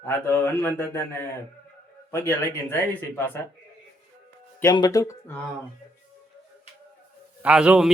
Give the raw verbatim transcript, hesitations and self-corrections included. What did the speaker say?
હા, તો હનુમાન દાદાને પગે લાગીને જાય છે પાછા. કેમ બટુક? હા. આ જો.